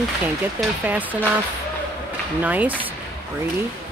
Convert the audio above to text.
Can't get there fast enough. Nice. Brady.